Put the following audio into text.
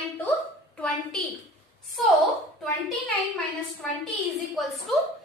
To 20. So 29 minus 20 is equals to